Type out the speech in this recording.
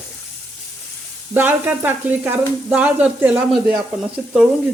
डाळ का टाकली? कारण डाळ जर तेलामध्ये आपण अशी तळून घेतली.